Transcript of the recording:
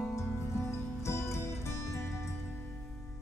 (no speech)